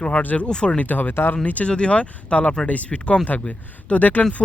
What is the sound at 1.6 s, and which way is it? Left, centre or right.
Speech, left.